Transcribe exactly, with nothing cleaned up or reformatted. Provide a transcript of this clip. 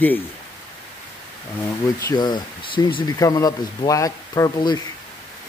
D, uh, which uh, seems to be coming up as black, purplish.